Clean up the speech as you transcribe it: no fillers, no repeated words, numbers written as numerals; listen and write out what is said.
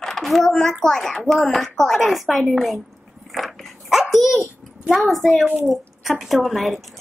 Vamos agora, vamos agora. Cadê o Spider-Man? Aqui. Não, você é o Capitão América.